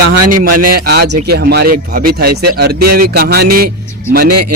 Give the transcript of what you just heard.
કહાની મને આ છે કે અમારી એક ભાભી થાય છે, અડધી એવી કહાની મને.